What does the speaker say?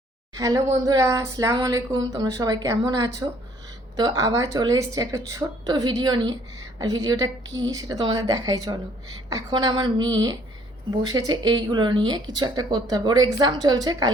Hello বন্ধুরা, আসসালামু আলাইকুম। তোমরা সবাই কেমন আছো? তো আবার চলে এসেছি একটা ছোট্ট ভিডিও নিয়ে। আর ভিডিওটা কি সেটা তোমাদের দেখাই চলো। এখন আমার মেয়ে বসেছে এইগুলো নিয়ে কিছু একটা করতে হবে, ওর এক্সাম চলছে কাল।